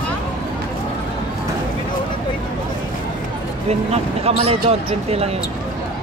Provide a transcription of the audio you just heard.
Nakamali doon, 20 lang yun.